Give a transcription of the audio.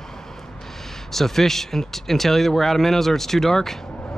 So fish until either we're out of minnows or it's too dark.